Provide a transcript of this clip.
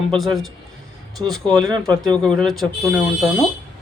Compulsory చూసుకోవాలి. నేను ప్రతి ఒక్క వీడియోలో చెప్తూనే ఉంటాను.